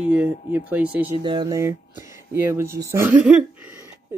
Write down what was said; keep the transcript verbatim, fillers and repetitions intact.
Your, your PlayStation down there. Yeah, what you saw there.